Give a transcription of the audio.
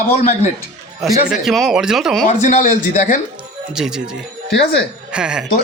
Double magnet, ঠিক আছে? এটা কি মামা অরিজিনালটা মামা? অরিজিনাল এলজি দেখেন। জি জি জি। ঠিক আছে? হ্যাঁ হ্যাঁ। তো।